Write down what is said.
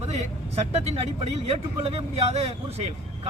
சட்டத்தின் அடிப்படையில் ஏற்றுக்கொள்ளவே முடியாத ஒரு செயல்.